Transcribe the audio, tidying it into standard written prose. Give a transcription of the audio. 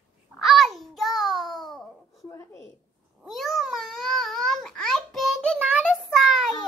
Oh, no. Right. You, Mom, I painted another side.